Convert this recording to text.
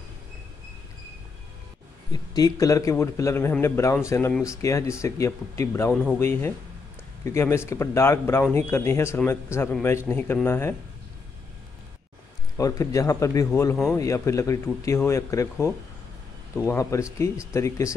Teak colour के would filler में हमने ब्राउन सेना मिक्स किया है, जिससे कि यह पुट्टी ब्राउन हो गई है, क्योंकि हमें इसके ऊपर डार्क ब्राउन ही करनी है, सरमक के साथ में मैच नहीं करना है। और फिर जहाँ पर भी होल हो या फिर लकड़ी टूटी हो या क्रैक हो तो वहाँ पर इसकी इस तरीके से।